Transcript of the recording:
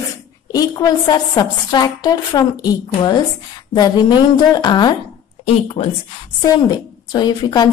Equals are subtracted from equals, the remainder are equals. Same way. So if you